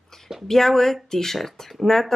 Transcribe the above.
Biały t-shirt. Na